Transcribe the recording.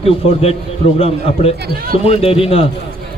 You for that program. આપણે સુમુલ ડેરીના.